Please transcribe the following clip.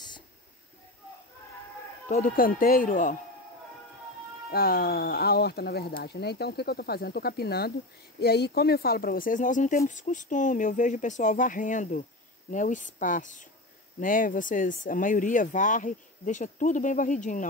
Todo o canteiro, ó. A horta, na verdade, né? Então, o que que eu tô fazendo? Eu tô capinando. E aí, como eu falo pra vocês, nós não temos costume. Eu vejo o pessoal varrendo, né, o espaço, né? Vocês, a maioria varre, deixa tudo bem varridinho. Não.